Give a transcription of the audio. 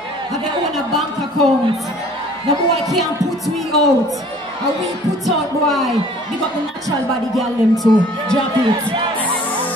Have your own a bank account. No boy can't put we out. And we put out boy. Big up the natural body girl them too. Drop it.